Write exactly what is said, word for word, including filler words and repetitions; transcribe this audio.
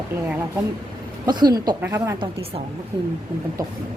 เลยอะเราก็เมื่อคืนมันตกนะคะ ประมาณตอนตีสองเมื่อคืนมันมันตก